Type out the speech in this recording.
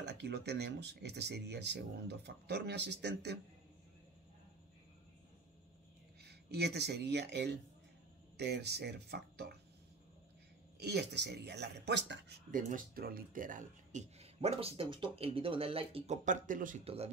Aquí lo tenemos. Este sería el segundo factor, mi asistente. Y este sería el tercer factor. Y esta sería la respuesta de nuestro literal I. Bueno, pues si te gustó el video, dale like y compártelo. Si todavía